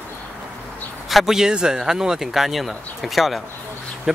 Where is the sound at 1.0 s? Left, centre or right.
Centre.